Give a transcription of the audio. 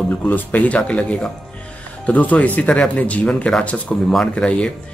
बिल्कुल उस पर ही जाके लगेगा। तो दोस्तों इसी तरह अपने जीवन के राक्षस को भी मार गिराइए।